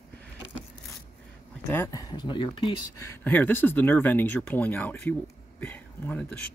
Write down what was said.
Like that. There's your piece. Now here, this is the nerve endings you're pulling out. If you wanted to